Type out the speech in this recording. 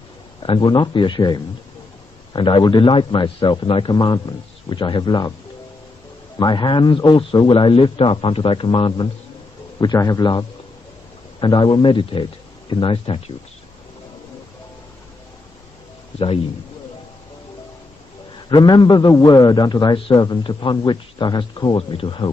and will not be ashamed, and I will delight myself in thy commandments, which I have loved. My hands also will I lift up unto thy commandments, which I have loved, and I will meditate in thy statutes. Zayin. Remember the word unto thy servant upon which thou hast caused me to hope.